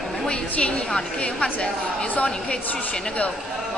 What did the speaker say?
我们会建议哈，你可以换成，比如说你可以去选那个。